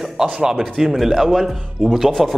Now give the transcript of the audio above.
أسرع بكتير من الأول وبتوفر.